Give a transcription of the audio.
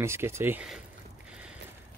Skitty.